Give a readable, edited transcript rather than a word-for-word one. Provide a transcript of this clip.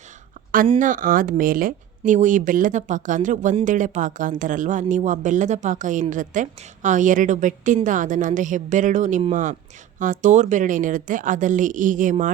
ಅನ್ನ ಆದಮೇಲೆ ನೀವು ಈ ಬೆಲ್ಲದ ಪಾಕ, ಅಂದರೆ ಒಂದೆಳೆ ಪಾಕ ಅಂತಾರಲ್ವ, ನೀವು ಆ ಬೆಲ್ಲದ ಪಾಕ ಏನಿರುತ್ತೆ ಎರಡು ಬೆಟ್ಟಿಂದ ಅದನ್ನು, ಅಂದರೆ ಹೆಬ್ಬೆರಳು ನಿಮ್ಮ ತೋರ್ಬೆರಳು ಏನಿರುತ್ತೆ ಅದಲ್ಲಿ ಹೀಗೆ.